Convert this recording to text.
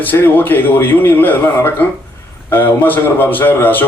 சரி, ஓகே, இது ஒரு யூனியனில் இதெல்லாம் நடக்கும். உமாசங்கர் பாபு சார், அசோக்.